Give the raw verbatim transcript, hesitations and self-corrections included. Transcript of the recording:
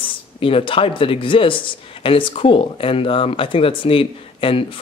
you know, type that exists, and it's cool, and um, I think that's neat. And